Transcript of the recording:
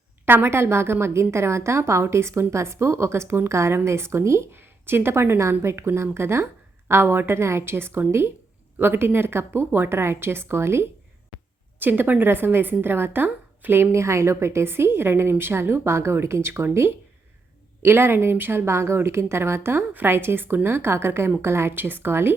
టమాటాలు బాగా మగ్గిన తర్వాత పావు టీ స్పూన్ పసుపు, 1 స్పూన్ కారం వేసుకొని చింతపండు నానబెట్టుకున్నాం కదా, ఆ వాటర్ని యాడ్ చేసుకోండి. 1.5 cup water add చేసుకోవాలి. చింతపండు రసం వేసిన తర్వాత ఫ్లేమ్ని హైలో పెట్టేసి 2 నిమిషాలు బాగా ఉడికించుకోండి. ఇలా 2 నిమిషాలు బాగా ఉడికిన తర్వాత ఫ్రై చేసుకున్న కాకరకాయ ముక్కలు యాడ్ చేసుకోవాలి.